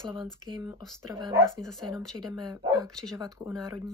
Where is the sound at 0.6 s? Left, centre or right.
Centre.